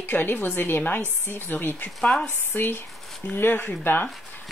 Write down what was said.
Coller vos éléments ici, vous auriez pu passer le ruban.